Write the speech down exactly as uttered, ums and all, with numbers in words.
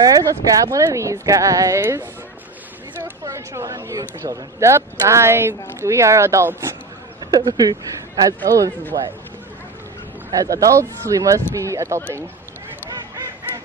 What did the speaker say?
First, let's grab one of these guys. These are for children use. For children. Yep, I, we are adults. As, oh, this is wet. As adults, we must be adulting.